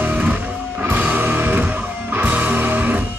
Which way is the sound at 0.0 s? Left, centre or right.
Right.